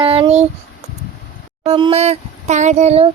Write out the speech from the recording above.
నాని, అమ్మ, తాతలు.